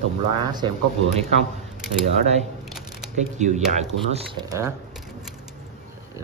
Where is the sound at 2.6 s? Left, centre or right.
Centre.